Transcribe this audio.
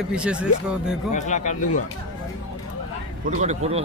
पीछे से इसको देखो। फैसला कर दूंगा। फोटो।